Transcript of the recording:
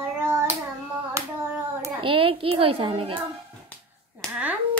এই কি কৰিছা সেনেকে?